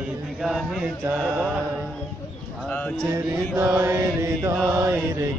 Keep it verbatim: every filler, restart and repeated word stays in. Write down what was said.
ঈদগাহে যাই। আজ হৃদয় হৃদয়।